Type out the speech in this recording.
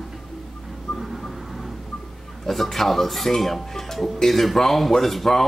That's a Colosseum. Is it Rome? What is Rome?